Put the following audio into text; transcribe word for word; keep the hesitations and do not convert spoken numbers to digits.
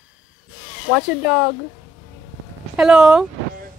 Watch your dog. Hello.